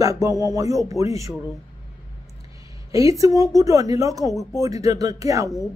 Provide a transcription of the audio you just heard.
Ìgbàgbọ́ wọn, wọn yóò borí ìṣòro. Èyí tí wọ́n gbúdọ̀ ní lọ́kàn wípé ó di dandan kí àwọn.